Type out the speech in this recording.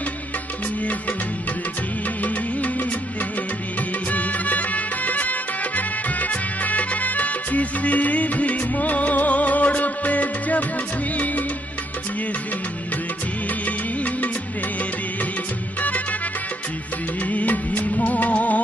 ये जिंदगी तेरी, किसी भी मोड़ पे जब भी ये जिंदगी तेरी, किसी भी मोड़।